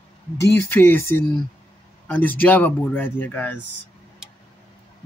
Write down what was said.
Defacing on this driver board right here, guys.